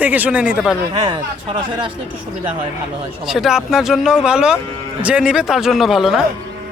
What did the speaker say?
দেখে শুনে নিতে পারবে। হ্যাঁ, সরাসরি আসলে একটু সুবিধা হয়, ভালো হয় সবার। সেটা আপনার জন্যও ভালো, যে নিবে তার জন্য ভালো না?